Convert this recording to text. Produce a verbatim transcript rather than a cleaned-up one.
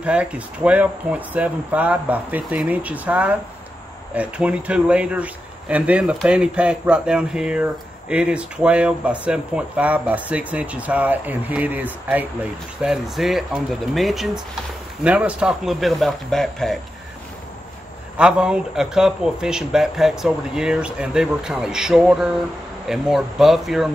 Pack is twelve point seven five by fifteen inches high at twenty-two liters. And then the fanny pack right down here, it is twelve by seven point five by six inches high, and it is eight liters. That is it on the dimensions. Now let's talk a little bit about the backpack. I've owned a couple of fishing backpacks over the years, and they were kind of shorter and more buffier.